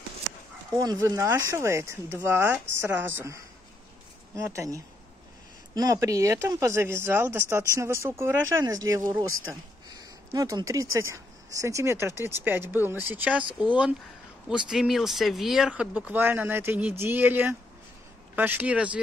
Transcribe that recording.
Он вынашивает два сразу. Вот они. Но при этом позавязал достаточно высокую урожайность для его роста. Вот он 30 сантиметров, 35 был, но сейчас он устремился вверх. Вот буквально на этой неделе пошли развиваться.